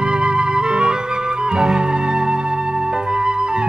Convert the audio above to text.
(no speech)